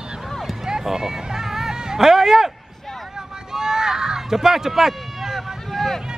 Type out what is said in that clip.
Oh. Ayo, ayo. Cepat, cepat.